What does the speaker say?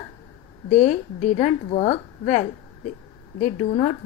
They didn't work well. They do not.